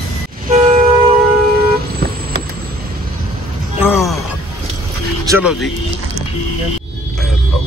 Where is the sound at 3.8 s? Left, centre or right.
Centre.